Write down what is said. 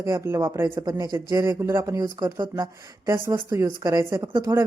काही आपल्याला वापरायचं पण नाही. याच्यात जे रेग्युलर आपण यूज करतो ना त्याच वस्तू यूज करायचं आहे, फक्त थोडं.